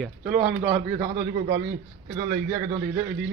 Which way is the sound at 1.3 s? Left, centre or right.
Right.